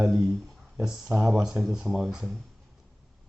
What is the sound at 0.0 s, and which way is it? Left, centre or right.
Speech, centre.